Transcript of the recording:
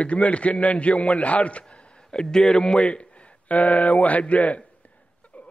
قبل كنا نجيو من الحرث دير أمي واحد.